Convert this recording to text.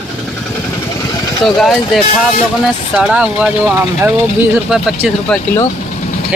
तो गाइस देखा आप लोगों ने, सड़ा हुआ जो आम है वो 20 रुपये 25 रुपये किलो।